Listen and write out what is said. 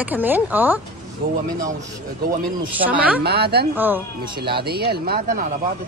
كمان. جوه منه الشمعة المعدن. مش العادية، المعدن على بعضه.